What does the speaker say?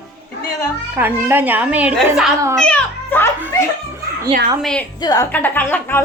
പിന്നെ ഏതാ? കണ്ടോ, ഞാൻ മേടിച്ചത്. ഞാൻ മേടിച്ചത് കണ്ട, കള്ള.